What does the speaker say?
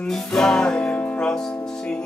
Fly across the sea.